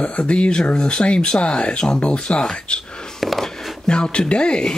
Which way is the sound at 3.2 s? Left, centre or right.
Centre.